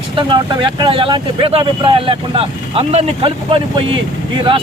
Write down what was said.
ఖచ్చితంగా ఉంటాం. ఎక్కడ ఎలాంటి భేదాభిప్రాయాలు లేకుండా అందరినీ కలుపుకొని పోయి ఈ రాష్ట్ర.